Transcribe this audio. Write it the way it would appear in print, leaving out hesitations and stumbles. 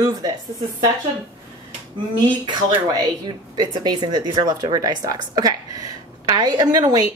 Move this. This is such a me colorway. It's amazing that these are leftover dye stocks. Okay, I am gonna wait.